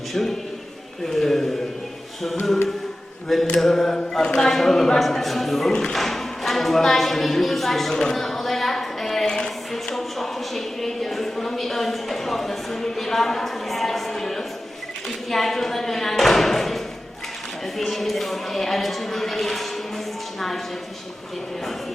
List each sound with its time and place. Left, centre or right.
1.1 s mantra: centre
3.5 s mantra: centre
4.4 s speech: centre
5.9 s a sound: centre
9.2 s music: centre
9.7 s a sound: centre
15.3 s speech: centre